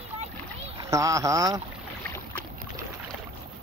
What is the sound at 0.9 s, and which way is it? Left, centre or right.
Speech, centre.